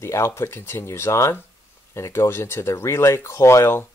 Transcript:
The output continues on, and it goes into the relay coil.